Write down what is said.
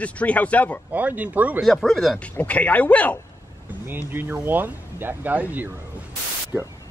Treehouse ever. All right, then prove it. Yeah, prove it then. Okay, I will. Me and Junior 1, that guy 0. Go.